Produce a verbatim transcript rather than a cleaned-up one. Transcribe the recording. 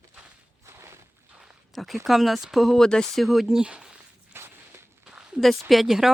Так, яка в нас погода сьогодні? Десь п'ять градусів.